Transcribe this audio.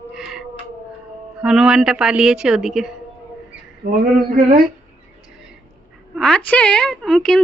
হনুমানটা পালিয়েছে ওদিকে। তোমাদের ওদিকে নেই? আছে কিন্তু।